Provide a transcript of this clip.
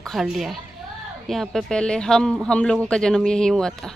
उखाड़ लिया है। यहाँ पे पहले हम लोगों का जन्म यहीं हुआ था।